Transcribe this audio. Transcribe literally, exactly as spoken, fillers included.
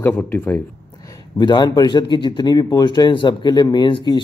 का forty five. Vidhan Parishad की जितनी भी पोस्ट है, इन सबके लिए मेंस की।